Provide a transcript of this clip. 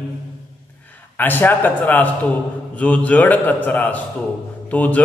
अशा कचरा असतो जो जड कचरा असतो, तो जड.